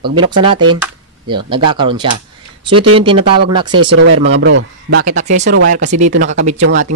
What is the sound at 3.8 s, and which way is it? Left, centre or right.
Speech, right.